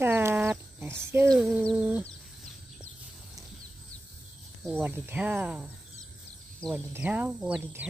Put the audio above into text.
Let's go. Wadidaw. Wadidaw, wadidaw.